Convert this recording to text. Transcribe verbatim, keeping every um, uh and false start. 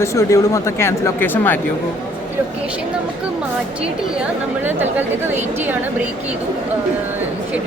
Schedule മൊത്തം cancel, location മാറ്റിയോ? Location നമുക്ക് മാറ്റിയിട്ടില്ല. നമ്മൾ തൽക്കാലത്തേക്ക് വെയിറ്റ് ചെയ്യാണ്, ബ്രേക്ക് ചെയ്തു. ഷെഡ്യൂൾ.